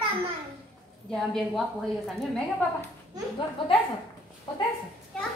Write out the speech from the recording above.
Ya van bien guapos ellos también. Venga, papá. Ponte eso. Ponte eso.